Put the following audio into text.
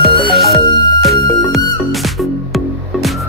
(no speech)